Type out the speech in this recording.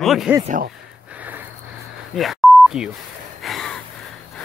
Look at his health. Yeah, you.